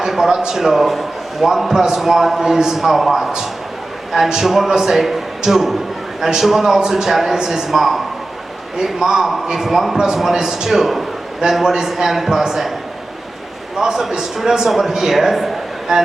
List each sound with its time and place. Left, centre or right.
0.0 s a man's voice: centre
7.7 s a man's voice: centre
13.7 s a man's voice: centre